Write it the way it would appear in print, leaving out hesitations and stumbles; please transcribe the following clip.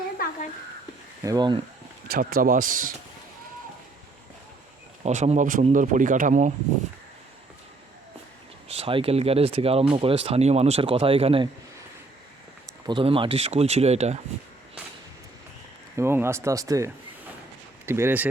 এবং ছাত্রাবাস, অসম্ভব সুন্দর পরিকাঠামো। সাইকেল গ্যারেজ থেকে আরম্ভ করে স্থানীয় মানুষের কথা, এখানে প্রথমে মাটির স্কুল ছিল এটা, এবং আস্তে আস্তে এটি বেড়েছে।